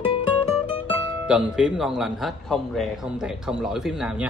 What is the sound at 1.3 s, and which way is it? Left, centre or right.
Speech, centre.